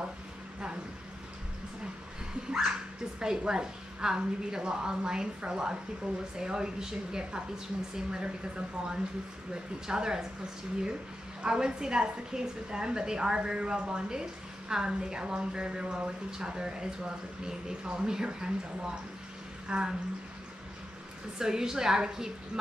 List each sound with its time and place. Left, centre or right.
3.2 s a woman's voice: centre
11.4 s a woman's voice: centre
21.4 s speech: centre